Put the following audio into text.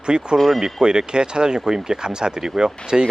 V크루를 믿고 이렇게 찾아주신 고객님께 감사드리고요. 저희가